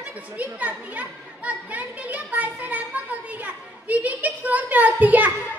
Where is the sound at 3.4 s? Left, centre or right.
Right.